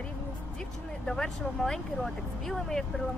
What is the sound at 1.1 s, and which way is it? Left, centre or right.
Speech, centre.